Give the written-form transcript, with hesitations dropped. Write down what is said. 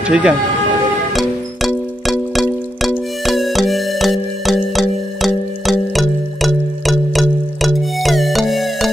ठीक है।